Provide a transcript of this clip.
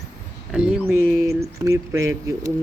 อันนี้มีเปรตอยู่องค์